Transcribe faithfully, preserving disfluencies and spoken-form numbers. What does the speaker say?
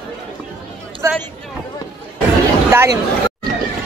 Дарим. Дарим.